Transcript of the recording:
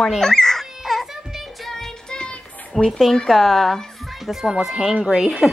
Morning. We think this one was hangry.